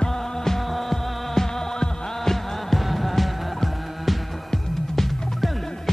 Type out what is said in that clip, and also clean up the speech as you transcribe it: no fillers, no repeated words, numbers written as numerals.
(no speech)